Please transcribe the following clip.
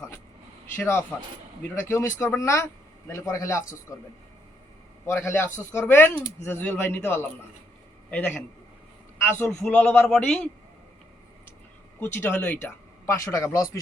সেরা অফার। ভিডিওটা কেউ মিস করবেন না, নাহলে পরে খালি আফসোস করবেন, পরে খালি আফসোস করবেন যে জুয়েল ভাই নিতে পারলাম না। এই দেখেন আসল ফুল all over body, কুচিটা হলো এইটা, 500 টাকা, ব্লাউজ পিস।